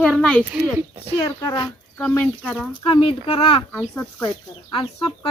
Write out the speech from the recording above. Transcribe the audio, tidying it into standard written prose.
Share नाही, share. Share करा. Comment करा. कमेंट करा. आणि सबस्क्राईब करा. आणि सब.